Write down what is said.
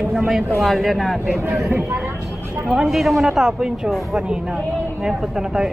Naman yung tuwalya natin. Mukhang hindi naman natapos yung choco kanina. Ngayon punta na tayo.